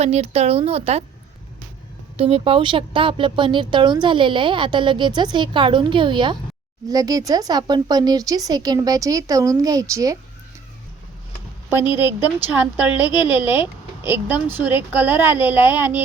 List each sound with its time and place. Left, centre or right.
0.0 s speech: right
2.1 s speech: right
11.8 s speech: centre